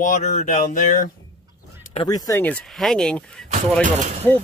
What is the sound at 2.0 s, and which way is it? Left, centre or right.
Speech, left.